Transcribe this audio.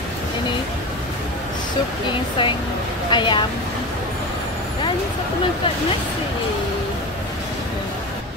Ini sup ginseng ayam. Dan ini satu mangkok nasi.